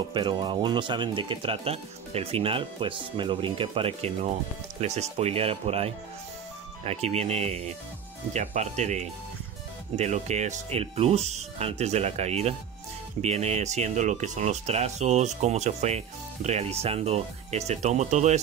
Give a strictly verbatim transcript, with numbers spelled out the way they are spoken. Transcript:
Pero aún no saben de qué trata el final, pues me lo brinqué para que no les spoileara por ahí. Aquí viene ya parte de, de lo que es el plus antes de la caída. Viene siendo lo que son los trazos, cómo se fue realizando este tomo. Todo esto.